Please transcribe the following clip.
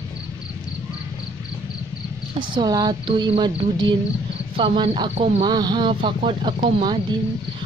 As-sholatu imadudin faman aqamaha faqad aqamadin.